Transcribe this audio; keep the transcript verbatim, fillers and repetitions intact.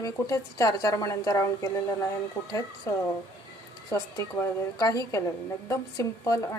मी कुठेच चार चार मण्यांचा राऊंड केलेला नाही आणि कुठेच स्वस्तिक वगैरे काही केलेलं नाही. एकदम सिम्पल.